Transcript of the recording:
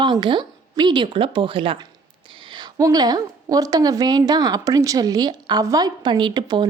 வாங்க வீடியோக்குள்ளே போகலாம். உங்களை ஒருத்தங்க வேண்டாம் அப்படின்னு சொல்லி அவாய்ட் பண்ணிட்டு போன.